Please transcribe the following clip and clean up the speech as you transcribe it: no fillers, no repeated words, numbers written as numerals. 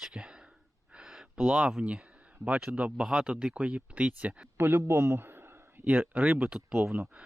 Плавні. Бачу багато дикої птиці. По-любому і риби тут повно.